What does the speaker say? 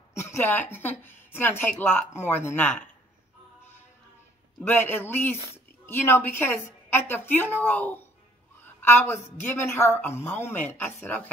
That it's going to take a lot more than that. But at least, you know, because at the funeral, I was giving her a moment. I said, okay.